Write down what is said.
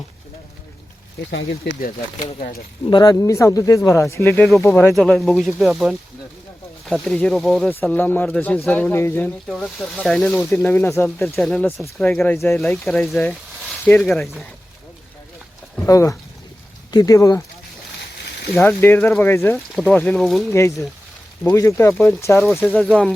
हे सांगेल तेच द्यायचं आपल्याला काय आता. भरा, मी सांगतो तेच भरा. सिलेक्टेड रोपं भरायचं चालू आहे, बघू शकतो आपण. खात्रीशीर रोपावर सल्ला, मार्गदर्शन, सर्व नियोजन. तेवढंच करणार. चॅनलवरती नवीन असाल तर चॅनलला सबस्क्राईब करायचं आहे, लाईक करायचं आहे, शेअर करायचं आहे. हो का? तिथे बघा, झाड डेरदार बघायचं, फोटो असलेलं बघून घ्यायचं. बघू शकतो आपण 4 वर्षाचा जो आंबा.